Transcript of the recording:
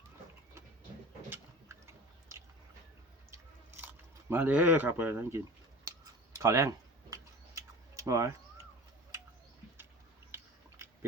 มาเด้อครับ ไปนั่งกินข้าวแลง บ๊ายบาย